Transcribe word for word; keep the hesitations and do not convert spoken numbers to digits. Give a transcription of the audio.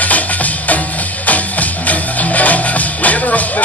We interrupt.